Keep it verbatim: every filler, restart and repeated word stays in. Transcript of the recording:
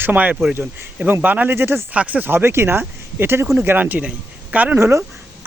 সময়ের প্রয়োজন এবং বানালে যেটা সাকসেস হবে কি না এটার কোনো গ্যারান্টি নেই। কারণ হলো।